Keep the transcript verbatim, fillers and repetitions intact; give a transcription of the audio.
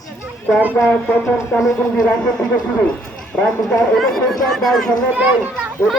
চার পাঁচ প্রথম কালুপুঞ্জি রাশেদ থেকে শুরু। রাত চার, এটা শেষ ভাই, সম্রাট ভাই এটা।